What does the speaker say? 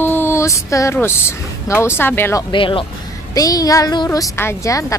Terus, nggak usah belok-belok, tinggal lurus aja, ntar.